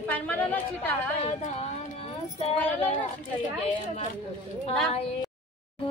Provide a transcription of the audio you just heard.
पानी ना छीटा है।